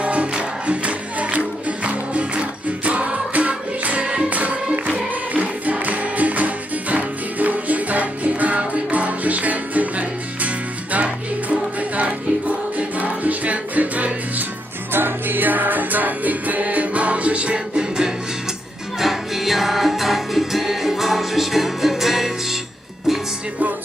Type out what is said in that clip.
Taki duży, taki mały może święty być. Taki gruby, taki chudy może święty być. Taki ja, taki ty może święty być. Taki ja, taki ty może święty być. Nic nie.